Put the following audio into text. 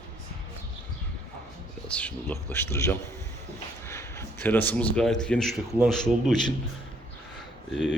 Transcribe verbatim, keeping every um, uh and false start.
Biraz şimdi uzaklaştıracağım. Terasımız gayet geniş ve kullanışlı olduğu için e,